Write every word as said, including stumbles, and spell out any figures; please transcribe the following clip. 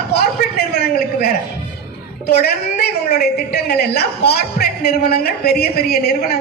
Corporate நிறுவனங்களுக்கு வேற. தொடர்ந்து இவங்களுடைய திட்டங்கள் எல்லாம் கார்ப்பரேட் நிறுவனங்கள், பெரிய பெரிய நிறுவனங்கள்.